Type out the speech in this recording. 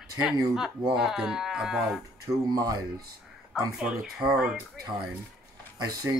Continued walking about 2 miles, and for the third time I seen.